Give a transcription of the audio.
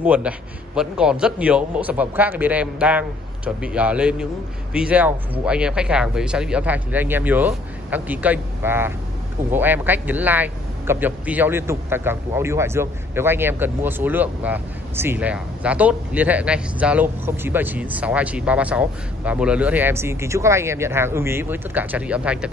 Nguồn này vẫn còn rất nhiều mẫu sản phẩm khác thì bên em đang chuẩn bị lên những video phục vụ anh em khách hàng với trang thiết bị âm thanh, thì anh em nhớ đăng ký kênh và ủng hộ em bằng cách nhấn like, cập nhật video liên tục tại cửa hàng Tùng Audio Hải Dương. Nếu các anh em cần mua số lượng và sỉ lẻ giá tốt, liên hệ ngay Zalo 0979 629 336. Và một lần nữa thì em xin kính chúc các anh em nhận hàng ưng ý với tất cả trang thiết bị âm thanh.